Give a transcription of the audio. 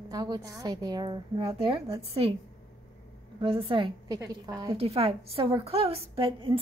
I would say they are. Right there. Let's see. What does it say? 55. 55. So we're close, but in